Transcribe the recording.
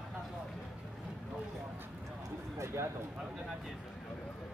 在家动。